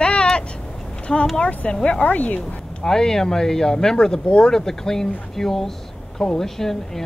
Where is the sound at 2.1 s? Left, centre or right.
Left.